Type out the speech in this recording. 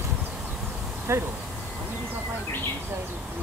シャイロ。アメリカ海軍のミサイル。